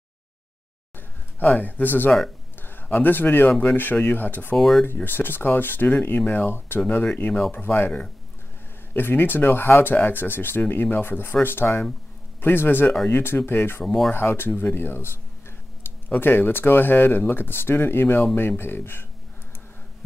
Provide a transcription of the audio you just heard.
Hi, this is Art. On this video, I'm going to show you how to forward your Citrus College student email to another email provider. If you need to know how to access your student email for the first time, please visit our YouTube page for more how-to videos. Okay, let's go ahead and look at the student email main page.